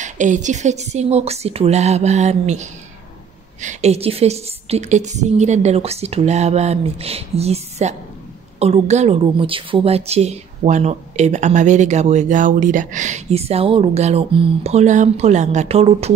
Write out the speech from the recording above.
Ekifo ekisinga okusitula abaami, ekifo ekisingira ddala okusitula abaami, yisa olugalo lwo mu kifuba kye wano amabeere gaabwe we gaawulira. Yisaawo olugalo mpola mpola nga tolutu.